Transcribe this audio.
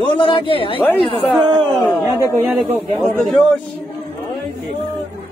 जोर लगा के। यहाँ देखो, यहाँ देखो, कैमरा में देखो। जोश।